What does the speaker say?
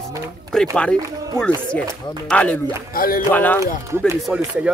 Préparé pour le ciel. Alléluia. Alléluia. Voilà, nous bénissons le Seigneur.